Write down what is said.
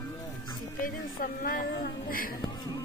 Si pe din sam lai.